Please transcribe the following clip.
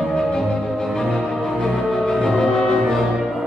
(no speech)